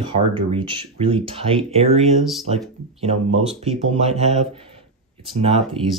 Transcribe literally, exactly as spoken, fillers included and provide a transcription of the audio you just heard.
Hard to reach really tight areas like, you know, most people might have. It's not the easiest.